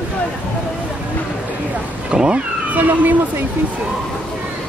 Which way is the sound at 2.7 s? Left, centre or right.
Right.